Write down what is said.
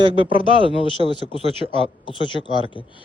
Якби продали, але лишилося кусочок арки.